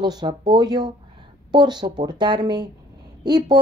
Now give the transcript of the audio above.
Su apoyo, por soportarme y por